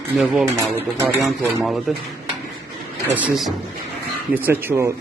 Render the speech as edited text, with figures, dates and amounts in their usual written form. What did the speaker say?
Növü olmalıdır, variant olmalıdır. Və siz neçə kilo.